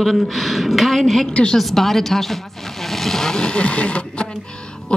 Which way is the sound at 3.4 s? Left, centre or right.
Left.